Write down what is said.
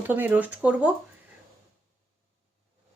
প্রথমে রোস্ট করব।